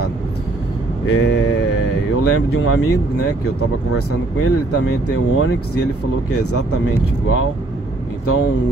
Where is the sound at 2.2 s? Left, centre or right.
Left.